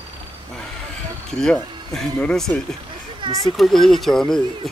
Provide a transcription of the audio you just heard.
Kiriya, none se mbese ko gahiye cyane?